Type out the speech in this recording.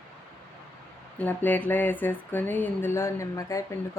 ఇలా ప్లేట్లో వేసేసుకొని ఇందులో నిమ్మకాయ పిండుకో.